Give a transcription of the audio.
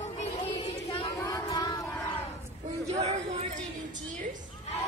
When you are hurting in tears,